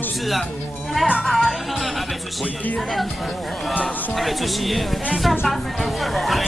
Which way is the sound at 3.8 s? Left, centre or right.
Centre.